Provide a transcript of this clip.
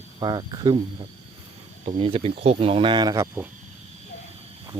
ฟ้าครึ้มครับ ตรงนี้จะเป็นโคกหนองนานะครับผม